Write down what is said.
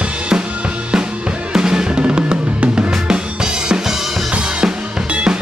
(no speech)